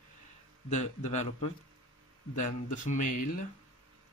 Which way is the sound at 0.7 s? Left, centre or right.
Centre.